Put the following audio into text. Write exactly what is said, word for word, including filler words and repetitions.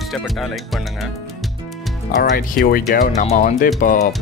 இஷ்டப்பட்டால் like பண்ணுங்கள். Alright, here we go. நம்ம வந்து இப்போ.